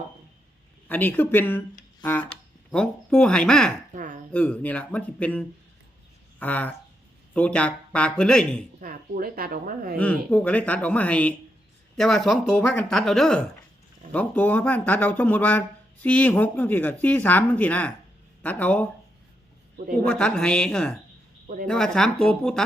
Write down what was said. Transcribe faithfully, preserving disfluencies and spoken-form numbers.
อันนี้คือเป็นอ่าของผู้ให้มา ค่ะ เออนี่ละมันสิเป็น อ่าตัวจากปากเพิ่นเลยนี่ ค่ะ ปูเลยตัดออกมาให้ อืมปูก็เลยตัดออกมาให้ แต่ว่าสองตัวพากันตัดเอาเด้อสองตัวพากันตัดเอาสมมติว่าสี่หกจังซี่ก็สี่สามจังซี่นะตัดเอา ผู้ใด ปูบ่ตัดให้เออ ผู้ใด แต่ว่าสามตัวปูตัด